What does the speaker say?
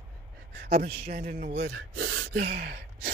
I've been stranded in the wood.